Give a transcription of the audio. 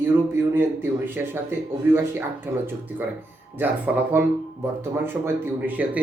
Europe union তিউনিসিয়ার সাথে অভিবাসী আটকানো চুক্তি করে, যার ফলাফল বর্তমান সময় তিউনিসিয়াতে।